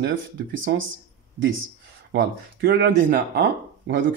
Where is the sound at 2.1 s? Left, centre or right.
Right.